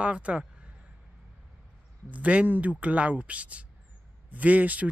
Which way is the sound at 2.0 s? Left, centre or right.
Right.